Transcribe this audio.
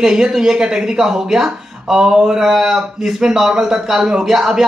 ये तो ये कैटेगरी का हो गया और इसमें नॉर्मल तत्काल में हो गया। अब।